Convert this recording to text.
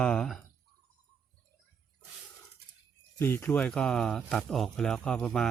ปลีกล้วยก็ตัดออกไปแล้วก็ประมาณ